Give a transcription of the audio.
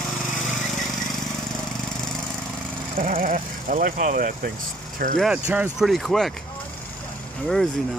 I like how that thing turns. Yeah, it turns pretty quick. Where is he now?